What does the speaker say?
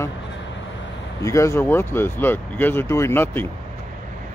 You guys are worthless. Look, you guys are doing nothing.